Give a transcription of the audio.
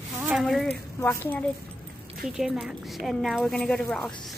And we're walking out of TJ Maxx, and now we're gonna go to Ross.